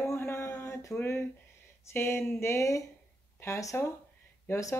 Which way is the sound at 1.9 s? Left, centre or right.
Left.